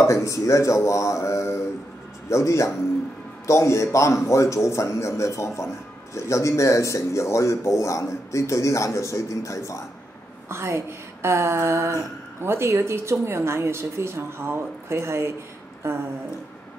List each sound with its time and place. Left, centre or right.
0.0 s speech: left
10.5 s a woman's voice: right